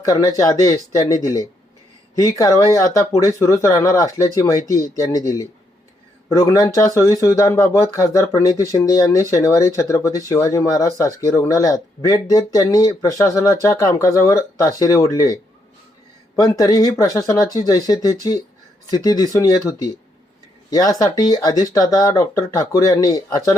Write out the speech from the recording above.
करण्याचे आदेश त्यांनी दिले. ही कारवाई आता पुढे सुरूच राहणार असल्याची माहिती त्यांनी दिली. रुग्णांच्या सोयीसुविधांबाबत खासदार प्रणिती शिंदे यांनी शनिवारी छत्रपती शिवाजी महाराज शासकीय रुग्णालयात भेट देत त्यांनी प्रशासनाच्या कामकाजावर ताशेरे ओढले. पण तरीही प्रशासनाची जैसे थेची स्थिती दिसून येत होती. यासाठी अधिष्ठाता डॉक्टर ठाकूर यांनी अचानक.